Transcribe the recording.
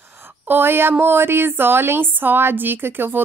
Oi, amores, olhem só a dica que eu vou